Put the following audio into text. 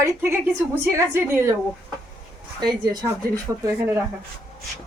বাড়ির থেকে কিছু গুছিয়ে গাছিয়ে নিয়ে যাবো। এই যে সব জিনিসপত্র এখানে রাখা।